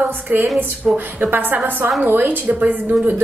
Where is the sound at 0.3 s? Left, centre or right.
Right.